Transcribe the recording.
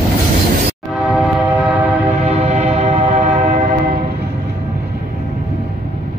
(no speech)